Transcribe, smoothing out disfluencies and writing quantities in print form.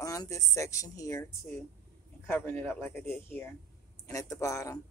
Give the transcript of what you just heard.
On this section here too, and covering it up like I did here and at the bottom.